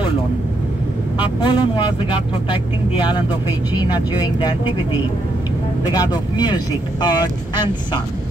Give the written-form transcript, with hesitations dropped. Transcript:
Apollon. Apollon was the god protecting the island of Aegina during the antiquity, the god of music, art and sun.